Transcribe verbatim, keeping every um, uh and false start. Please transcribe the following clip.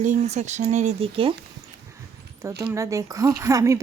সেকশনের এদিকে। তো তোমরা দেখো, আমি।